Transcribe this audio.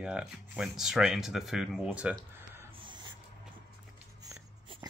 Went straight into the food and water.